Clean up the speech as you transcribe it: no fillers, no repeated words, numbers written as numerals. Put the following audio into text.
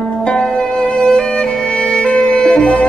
(no speech)